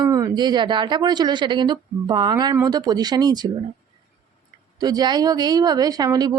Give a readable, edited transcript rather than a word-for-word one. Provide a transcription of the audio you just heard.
যে যা ডালটা পড়েছিল সেটা কিন্তু ভাঙার মতো পজিশানই ছিল না। তো যাই হোক, এইভাবে শ্যামলী।